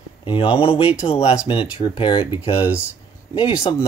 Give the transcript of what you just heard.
And, you know, I want to wait till the last minute to repair it because maybe something